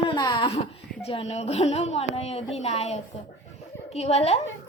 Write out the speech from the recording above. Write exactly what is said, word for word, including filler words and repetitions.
না, জনগণ মন অধিনায়ক। কি বলো?